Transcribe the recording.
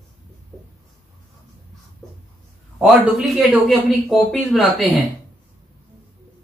और डुप्लीकेट होके अपनी कॉपीज बनाते हैं।